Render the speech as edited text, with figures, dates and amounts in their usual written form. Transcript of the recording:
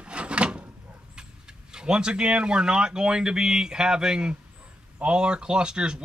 Once again, we're not going to be having all our clusters.